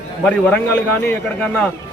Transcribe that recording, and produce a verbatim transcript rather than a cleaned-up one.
మరి వరంగల్ కానీ ఎక్కడికన్నా.